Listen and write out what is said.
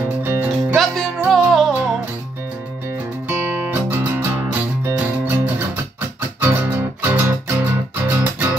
Nothing wrong.